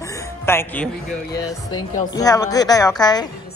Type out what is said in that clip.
Thank you. Here we go. Yes, thank y'all so much. You have a good day, okay?